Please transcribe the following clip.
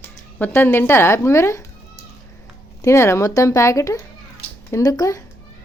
మొత్తం తింటారా ఇప్పుడు మీరు? తినారా మొత్తం ప్యాకెట్? ఎందుకు?